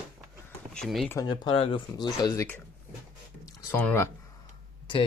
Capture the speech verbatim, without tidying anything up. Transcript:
Şimdi ilk önce paragrafımızı çözdük. Sonra T.